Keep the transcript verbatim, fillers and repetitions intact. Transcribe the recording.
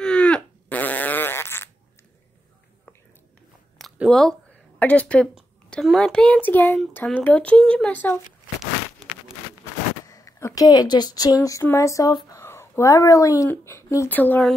Well, I just pooped my pants again. Time to go change myself. Okay, I just changed myself. Well, I really need to learn.